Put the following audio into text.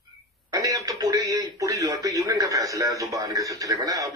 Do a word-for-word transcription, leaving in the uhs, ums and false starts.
नहीं, अब तो पूरे ये पूरी यूरोपीय यूनियन का फैसला है जुबान के सिलसिले में ना। अब।